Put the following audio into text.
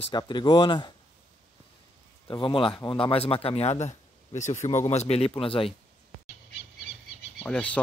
Trigona. Então vamos lá, vamos dar mais uma caminhada, ver se eu filmo algumas melíponas aí. Olha só